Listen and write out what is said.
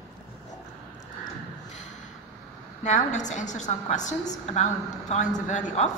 Now let's answer some questions about find the value of.